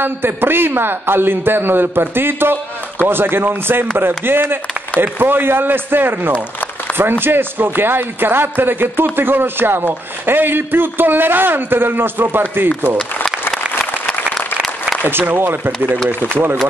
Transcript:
Prima all'interno del partito, cosa che non sempre avviene, e poi all'esterno. Francesco, che ha il carattere che tutti conosciamo, è il più tollerante del nostro partito. E ce ne vuole per dire questo, ci vuole.